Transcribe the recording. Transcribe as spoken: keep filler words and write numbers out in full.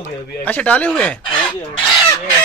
अच्छा, डाले हुए हैं।